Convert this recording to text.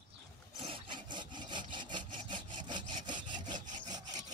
(no speech)